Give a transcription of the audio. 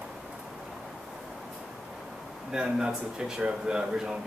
Then that's a picture of the original.